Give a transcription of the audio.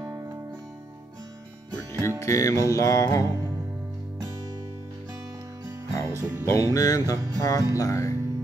When you came along, I was alone in the hot light.